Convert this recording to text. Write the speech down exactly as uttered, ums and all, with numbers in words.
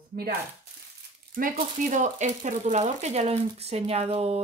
Mirad, me he cogido este rotulador que ya lo he enseñado.